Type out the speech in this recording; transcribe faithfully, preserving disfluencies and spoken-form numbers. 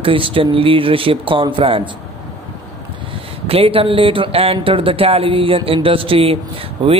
Christian Leadership Conference. Clayton later entered the television industry.